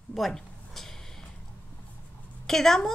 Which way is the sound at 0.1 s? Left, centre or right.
Centre.